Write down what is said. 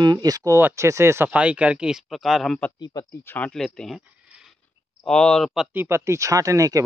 इसको अच्छे से सफाई करके इस प्रकार हम पत्ती पत्ती छांट लेते हैं और पत्ती पत्ती छांटने के।